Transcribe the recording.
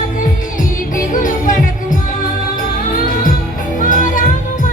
దిగులు పడకుమా. మారాను.